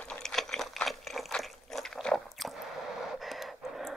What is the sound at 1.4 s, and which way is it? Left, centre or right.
Liquid, centre.